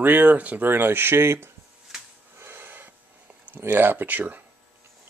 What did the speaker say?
Rear, it's in very nice shape. The aperture.